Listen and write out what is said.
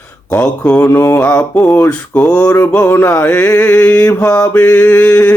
কখনো আপোষ করব না এইভাবে।